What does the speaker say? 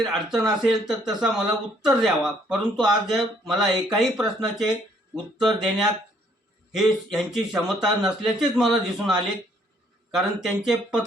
अडचण असेल तर तसा मला उत्तर द्यावा. परंतु आज मला एकाही प्रश्नाचे उत्तर देण्यात हे यांची क्षमता नसल्याचेच मला दिसून आले, कारण त्यांचे पत्र.